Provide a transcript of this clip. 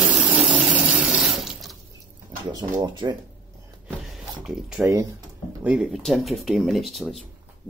I've got some water in. Get your tray in. Leave it for 10-15 minutes till it's